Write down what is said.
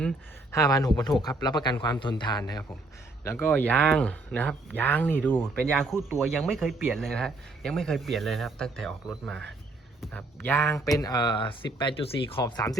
5,000 6,600ครับรับประกันความทนทานนะครับผมแล้วก็ยางนะครับยางนี่ดูเป็นยางคู่ตัวยังไม่เคยเปลี่ยนเลยนะฮะยังไม่เคยเปลี่ยนเลยนะครับ ตั้งแต่ออกรถมานะครับยางเป็น18.4 ขอบ